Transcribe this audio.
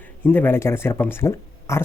இந்த வேலைக்கான சிறப்பம்சங்கள்: அரசு.